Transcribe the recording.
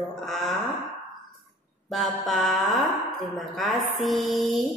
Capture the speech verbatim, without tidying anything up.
Doa. Bapa, terima kasih.